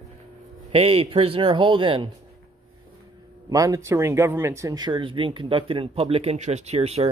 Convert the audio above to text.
Hey, prisoner Holden. Monitoring government censure is being conducted in public interest here, sir.